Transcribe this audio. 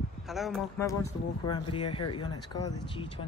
Hello and welcome everyone to the walk around video here at Your Next Car, the G20.